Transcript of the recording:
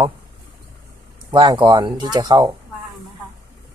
ว่างก่อนที่จะเข้า ว่างนะคะ